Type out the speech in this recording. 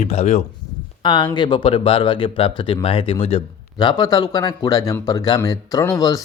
નિભાવ્યો. આ અંગે બપોરે 12 વાગે પ્રાપ્ત થતી માહિતી મુજબ રાપર તાલુકાના કુડાજંપર ગામે 3 વર્ષ.